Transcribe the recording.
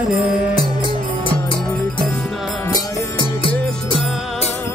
Hare. Hare Krishna, Hare Krishna.